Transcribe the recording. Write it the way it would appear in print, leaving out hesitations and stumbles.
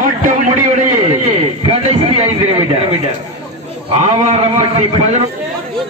ஆட்டம் முடிவடைய கடைசி 5 நிமிடம். ஆவாரம்பட்டி 11.